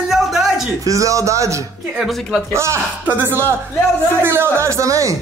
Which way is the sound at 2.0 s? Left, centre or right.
Centre.